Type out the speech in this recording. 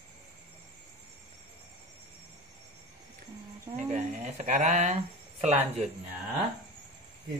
Ini guys, sekarang selanjutnya.